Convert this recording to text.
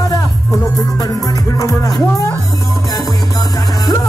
Pull up with money, what?